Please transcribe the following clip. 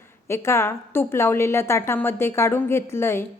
एका तूप लावलेल्या ताटामध्ये काढून घेतलंय.